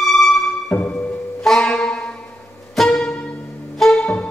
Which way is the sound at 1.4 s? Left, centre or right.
Centre.